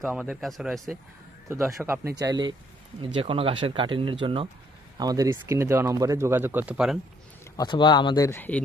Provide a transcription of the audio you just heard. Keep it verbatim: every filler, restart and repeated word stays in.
আমাদের কাছে রয়েছে। তো দর্শক, আপনি চাইলে যে কোনো ঘাসের কাটিংয়ের জন্য আমাদের স্ক্রিনে দেওয়া নম্বরে যোগাযোগ করতে পারেন, অথবা আমাদের এই।